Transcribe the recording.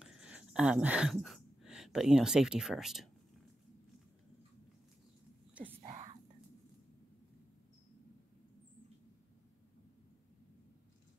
But, you know, safety first. What is that?